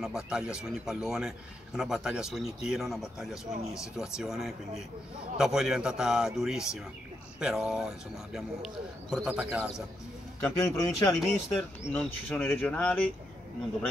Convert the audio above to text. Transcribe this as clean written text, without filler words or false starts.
Una battaglia su ogni pallone, una battaglia su ogni tiro, una battaglia su ogni situazione, quindi dopo è diventata durissima, però insomma abbiamo portato a casa. Campioni provinciali, mister, non ci sono i regionali, non dovrebbe.